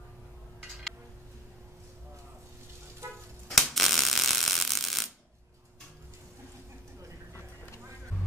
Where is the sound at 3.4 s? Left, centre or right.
Centre.